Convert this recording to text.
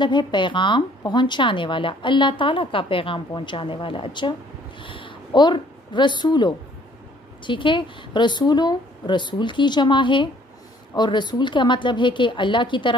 है पैगाम पहुंचाने वाला, अल्लाह ताला का पैगाम पहुंचाने वाला। अच्छा, और रसूलों, ठीक है, रसूलों रसूल की जमा है और रसूल का मतलब है कि अल्लाह की तरफ।